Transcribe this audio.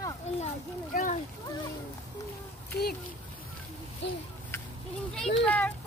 Getting deeper.